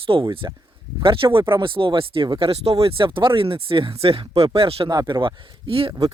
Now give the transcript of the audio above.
Використовується в харчовій промисловості, використовується в тваринництві, це перше наперво, і